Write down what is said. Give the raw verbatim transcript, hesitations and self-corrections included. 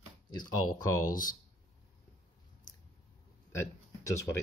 It's all calls. It does what it